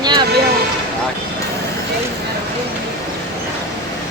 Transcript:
ન્યા બેહો.